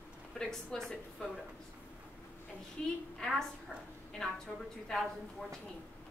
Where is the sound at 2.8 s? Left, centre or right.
Centre.